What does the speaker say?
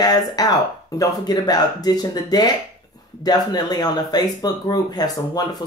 Guys out. Don't forget about Ditching the Debt. Definitely on the Facebook group. Have some wonderful